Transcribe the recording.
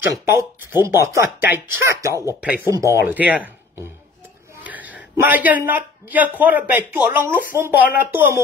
Tseem paub football txoj cai tshaj cov uas play football lawm thiab. Mas yawg no yawg quarterback cuam loo lub football no tuaj mus.